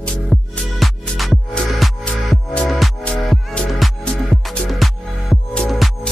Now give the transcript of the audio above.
(no speech)